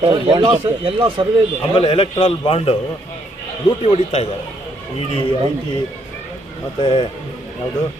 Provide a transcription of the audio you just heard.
ಎಲ್ಲ ಸರ್ವೇದು. ಆಮೇಲೆ electoral bond ಲೂಟಿ ಹೊಡಿತಾ ಇದ್ದಾರೆ. ED, IT ಮತ್ತು ಯಾವುದು.